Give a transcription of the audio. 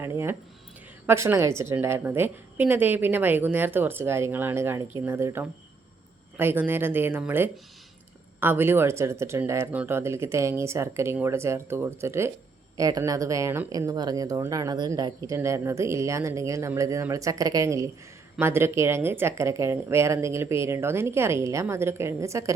ഞാൻ ഭക്ഷണം കഴിച്ചിട്ടുണ്ടായിരുന്നത്. പിന്നെ വൈകുന്നേരത്തെ കുറച്ച് കാര്യങ്ങളാണ് കാണിക്കുന്നത് കേട്ടോ. വൈകുന്നേരം നമ്മൾ അവൽ കുഴച്ചെടുത്തിട്ടുണ്ടായിരുന്നു കേട്ടോ. അതിലേക്ക് തേങ്ങയും ശർക്കരയും കൂടെ ചേർത്ത് കൊടുത്തിട്ട് ഏട്ടനത് വേണം എന്ന് പറഞ്ഞതുകൊണ്ടാണ് അത് ഉണ്ടാക്കിയിട്ടുണ്ടായിരുന്നത്. ഇല്ലയെന്നുണ്ടെങ്കിൽ നമ്മൾ ചക്കരക്കിഴങ്ങില്ലേ, മധുരക്കിഴങ്ങ്, ചക്കരക്കിഴങ്ങ്, വേറെ എന്തെങ്കിലും പേരുണ്ടോ എന്ന് എനിക്കറിയില്ല. മധുരക്കിഴങ്ങ്, ചക്കര.